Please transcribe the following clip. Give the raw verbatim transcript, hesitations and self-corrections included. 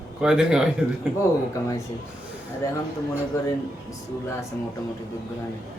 কয়দিন কামাইছে? বহু কামাইছি। আর এখন তো মনে করেন চুল আছে মোটামুটি দুধ।